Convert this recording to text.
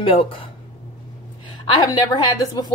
Milk. I have never had this before.